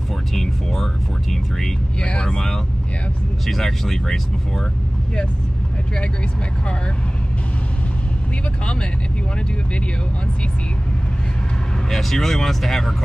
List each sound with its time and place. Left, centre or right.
0.3 s music: centre
2.0 s speech: left
3.4 s speech: centre
11.9 s speech: centre